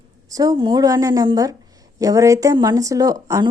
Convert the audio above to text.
so 3 అనే number ఎవరైతే మనసులో